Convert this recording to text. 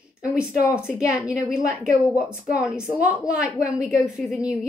And we start again. You know, we let go of what's gone. It's a lot like when we go through the new